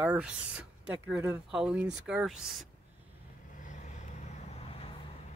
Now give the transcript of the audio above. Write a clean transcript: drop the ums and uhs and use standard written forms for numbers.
Scarves, decorative Halloween scarves.